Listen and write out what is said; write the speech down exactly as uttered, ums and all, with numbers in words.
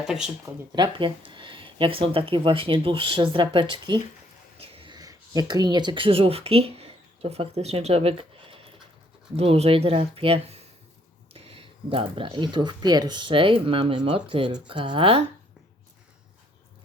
Tak szybko nie drapię, jak są takie właśnie dłuższe zdrapeczki, jak linie czy krzyżówki, to faktycznie człowiek dłużej drapie. Dobra, i tu w pierwszej mamy motylka.